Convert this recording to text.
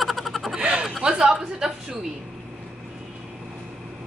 What's the opposite of chewy?